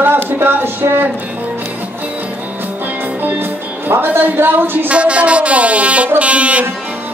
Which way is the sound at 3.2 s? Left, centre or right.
Right.